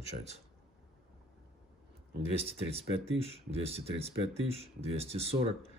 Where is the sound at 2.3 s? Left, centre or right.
Right.